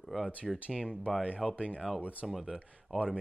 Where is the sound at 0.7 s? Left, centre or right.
Right.